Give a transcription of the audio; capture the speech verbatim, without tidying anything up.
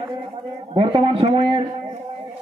বর্তমান সময়ের।